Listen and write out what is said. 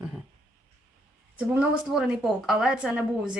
Це був новостворений полк, але це не був з